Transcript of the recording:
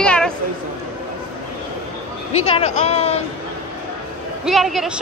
We gotta get a